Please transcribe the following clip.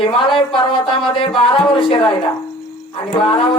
हिमालय पर्वतामध्ये 12 वर्षे राहिला आणि 12.